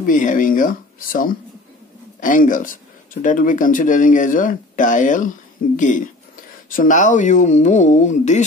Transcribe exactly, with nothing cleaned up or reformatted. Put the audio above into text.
Be having a some angles, so that will be considering as a dial gauge. So now you move this.